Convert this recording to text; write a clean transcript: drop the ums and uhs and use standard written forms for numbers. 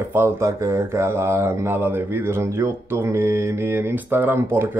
Falta que haga nada de vídeos en YouTube ni en Instagram porque